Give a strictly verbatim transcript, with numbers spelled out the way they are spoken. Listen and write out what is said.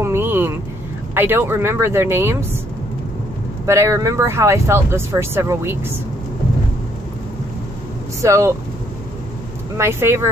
Mean. I don't remember their names, but I remember how I felt this first several weeks. So my favorite